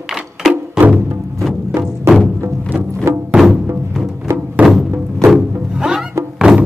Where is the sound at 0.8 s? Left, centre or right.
Centre.